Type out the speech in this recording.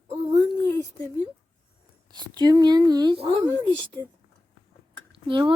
O zaman niye istemiyorsun? İstiyorum ya, niye istemiyorum? Vaz mı geçtin? Niye?